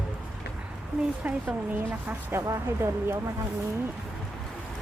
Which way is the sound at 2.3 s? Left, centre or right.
Right.